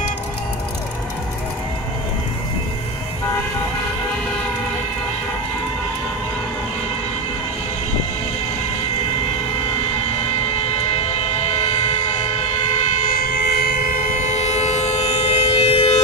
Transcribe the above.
(no speech)